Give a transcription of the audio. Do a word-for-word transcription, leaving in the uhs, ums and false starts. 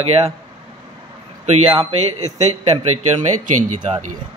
गया, तो यहाँ पे इससे टेम्परेचर में चेंजेस आ रही है।